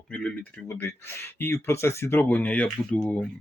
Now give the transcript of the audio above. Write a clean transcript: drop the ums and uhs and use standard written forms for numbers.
мл води. І в процесі дроблення я буду.